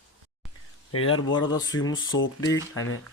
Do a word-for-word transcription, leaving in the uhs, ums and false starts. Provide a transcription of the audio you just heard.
Beyler, bu arada suyumuz soğuk değil. Hani.